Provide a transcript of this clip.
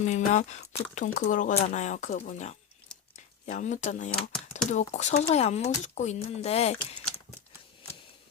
이면 보통 그거잖아요. 그 뭐냐, 안 묻잖아요. 저도 뭐 서서히 안 묻고 있는데.